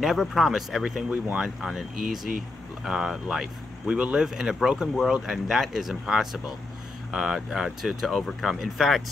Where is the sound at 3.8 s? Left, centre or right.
Centre.